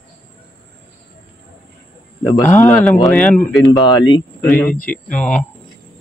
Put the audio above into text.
Labas Black Alam ko na yan. Green Valley. Reggie. Oo.